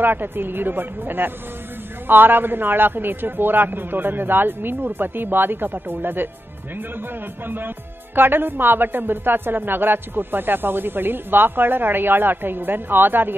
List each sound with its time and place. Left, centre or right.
0.0 s speech: right
7.4 s speech: right